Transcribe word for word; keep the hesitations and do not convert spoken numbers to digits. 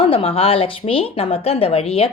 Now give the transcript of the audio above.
அந்த மகாலட்சுமி நமக்கு அந்த வழியை.